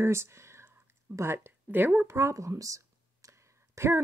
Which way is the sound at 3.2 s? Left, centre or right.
Right.